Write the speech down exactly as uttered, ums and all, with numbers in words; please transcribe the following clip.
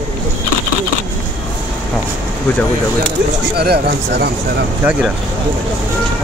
हाँ, घुस जाओ घुस जाओ घुस जाओ। अरे आराम से आराम से आराम। क्या गिरा?